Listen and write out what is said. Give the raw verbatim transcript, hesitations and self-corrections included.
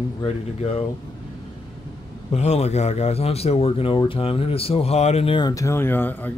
Ready to go. But oh my God, guys, I'm still working overtime, and it is so hot in there. I'm telling you, I, I,